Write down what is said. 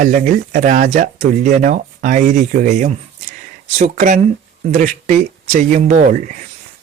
അല്ലെങ്കിൽ രാജതുല്യനോ ആയിരിക്കുകയും ശുക്രൻ ദൃഷ്ടി ചെയ്യുമ്പോൾ.